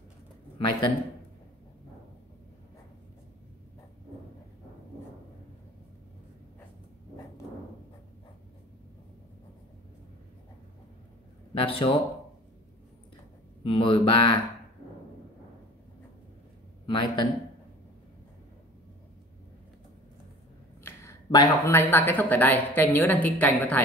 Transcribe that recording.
Máy tính. Đáp số 13 máy tính. Bài học hôm nay chúng ta kết thúc tại đây. Các em nhớ đăng ký kênh của thầy.